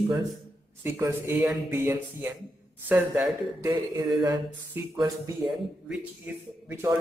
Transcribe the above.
Sequence A and B and Cn such that there is a sequence Bn which